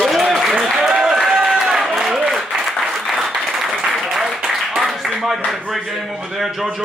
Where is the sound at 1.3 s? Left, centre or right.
Right.